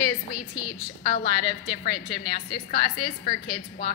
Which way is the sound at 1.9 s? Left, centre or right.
Centre.